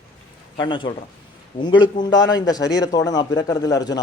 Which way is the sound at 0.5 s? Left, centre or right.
Left.